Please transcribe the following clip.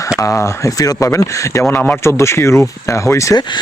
ফেরত পাবেন। যেমন আমার 1400 ইউরো হয়েছে।